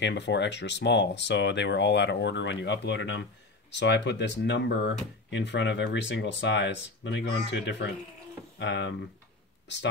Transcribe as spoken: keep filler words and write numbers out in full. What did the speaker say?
Came before extra small, so they were all out of order when you uploaded them. So I put this number in front of every single size. Let me go into a different um, style.